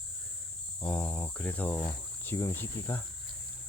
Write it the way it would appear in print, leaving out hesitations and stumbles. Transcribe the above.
그래서 지금 시기가